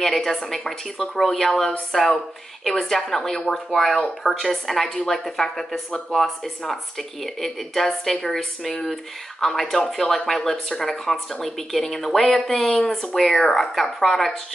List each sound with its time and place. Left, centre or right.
0.0 s a woman's voice: centre
13.7 s speech: centre